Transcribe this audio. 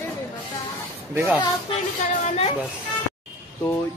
देखा? आपको ही निकलवाना है। बस। तो।